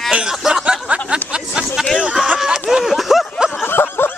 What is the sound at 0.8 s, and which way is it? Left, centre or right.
Chatter, right.